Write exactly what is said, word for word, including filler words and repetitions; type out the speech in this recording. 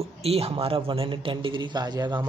ए हमारा one hundred ten degree का आ जाएगा।